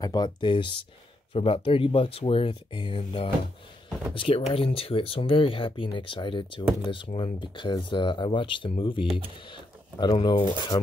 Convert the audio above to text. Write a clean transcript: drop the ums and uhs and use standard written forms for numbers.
I bought this for about 30 bucks worth, and let's get right into it. So I'm very happy and excited to open this one because I watched the movie. I don't know how